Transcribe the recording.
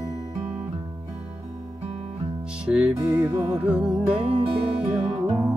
11월은 내게 영원.